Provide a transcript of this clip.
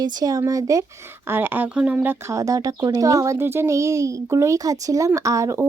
আমাদের। আর এখন আমরা খাওয়া দাওয়াটা করে নিই। আমার দুজন এইগুলোই খাচ্ছিলাম, আর ও।